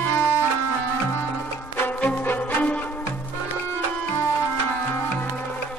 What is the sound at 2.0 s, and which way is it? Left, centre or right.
Music, left.